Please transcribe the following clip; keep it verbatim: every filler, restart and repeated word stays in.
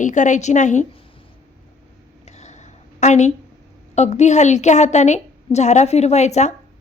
करायची नाही आणि अगदी हलक्या हाताने झारा फिरवायचा.